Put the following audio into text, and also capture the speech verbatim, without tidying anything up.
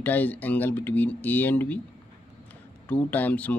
Theta is angle between A and B. Two times.